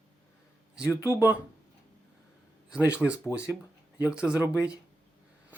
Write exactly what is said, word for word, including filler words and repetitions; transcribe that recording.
З Ютуба знайшли спосіб, як це зробити.